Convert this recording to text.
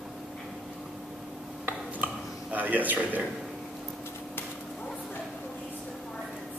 Yes, right there. What's the police department's